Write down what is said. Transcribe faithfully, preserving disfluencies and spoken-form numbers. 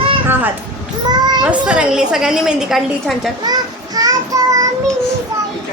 हा हात मस्त रंगली, सगळ्यांनी मेहंदी काढली छान छान.